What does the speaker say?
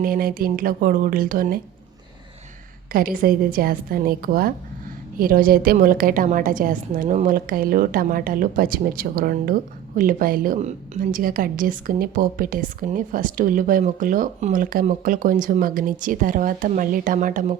నేనైతే ఇంట్లో కోడిగుడ్లతోనే కర్రీస్ అయితే చేస్తాను ఎక్కువ. ఈరోజైతే ములక్కాయ టమాటా చేస్తున్నాను. ములక్కాయలు, టమాటాలు, పచ్చిమిర్చి ఒక 2 ఉల్లిపాయలు మంచిగా కట్ చేసుకుని పోపు పెట్టేసుకుని ఫస్ట్ ఉల్లిపాయ ముక్కలు, ములక్కాయ ముక్కలు కొంచెం మగ్గనిచ్చి తర్వాత మళ్ళీ టమాటా ముక్కలు.